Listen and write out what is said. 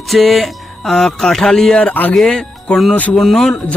হচ্ছে কাঠালিয়ার আগে কর্ণসুবর্ণর।